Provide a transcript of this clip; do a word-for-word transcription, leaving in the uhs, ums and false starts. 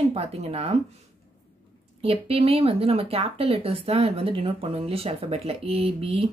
பார்த்தீங்கன்னா எப்பயுமே வந்து நம்ம கேபிட்டல் லெட்டர்ஸ் தான் வந்து டினோட் பண்ணுவோம் இங்கிலீஷ் ஆல்ஃபபெட்டில். ஏ, பி.